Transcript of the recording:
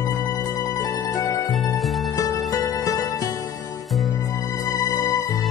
(no speech)